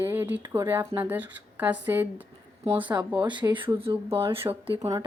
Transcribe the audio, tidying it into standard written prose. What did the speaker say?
Edit করে আপনাদের কাছে পৌঁছাবো, সেই সুযোগ, বল, শক্তি কোনো।